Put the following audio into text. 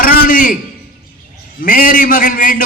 கருணாநிதி மேரி மகன் வேண்டும்.